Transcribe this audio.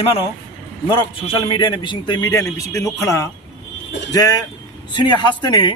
Mano norok social media ni bisingtwi, media ni bisingtwi nukkhana je chini hasteni.